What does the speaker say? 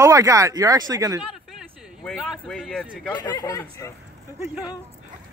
Oh my god, you're actually gonna. You gotta finish it. You got to Wait, yeah, take out your phone and stuff. Yo.